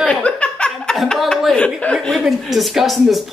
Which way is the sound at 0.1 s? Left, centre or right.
Left.